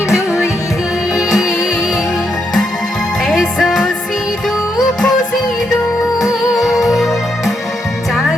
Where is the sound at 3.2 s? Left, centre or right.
Centre.